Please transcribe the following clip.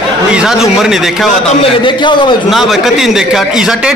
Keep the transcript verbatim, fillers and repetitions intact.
ईसा झूमर नहीं देखा होगा तुमने। देखा होगा भाई? ना भाई, कति नहीं देखा ईसा।